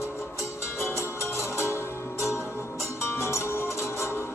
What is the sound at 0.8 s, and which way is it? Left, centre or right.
Music, left.